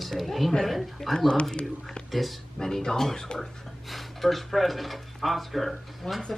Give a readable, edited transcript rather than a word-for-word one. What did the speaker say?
Say, hey man, I love you. This many dollars worth. First present, Oscar. Once a